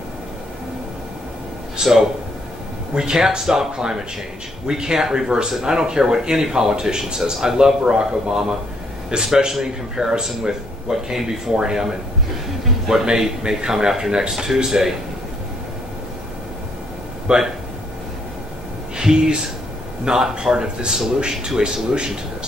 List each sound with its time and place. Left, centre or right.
1.8 s a man's voice: centre
17.3 s speech: right
18.9 s a man's voice: centre